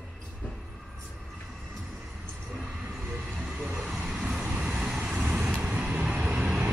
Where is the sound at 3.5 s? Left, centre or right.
Centre.